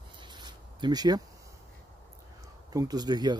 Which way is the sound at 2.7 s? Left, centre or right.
Centre.